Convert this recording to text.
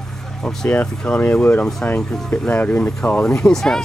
Obviously, Alfie can't hear a word I'm saying because it's a bit louder in the car than it is outside.